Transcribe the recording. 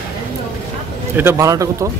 এটা ভাড়াটা কত?